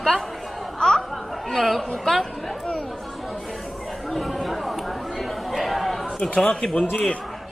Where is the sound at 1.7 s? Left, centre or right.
Centre.